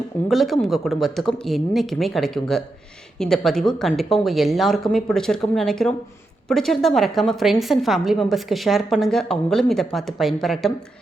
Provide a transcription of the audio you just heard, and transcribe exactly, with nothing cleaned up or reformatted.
உங்களுக்கும் உங்கள் குடும்பத்துக்கும் என்றைக்குமே கிடைக்குங்க. இந்த பதிவு கண்டிப்பாக உங்கள் எல்லாருக்குமே பிடிச்சிருக்கும்னு நினைக்கிறோம். பிடிச்சிருந்தா மறக்காமல் friends and family மெம்பர்ஸ்க்கு ஷேர் பண்ணுங்கள். அவங்களும் இதை பார்த்து பயன்பெறட்டும்.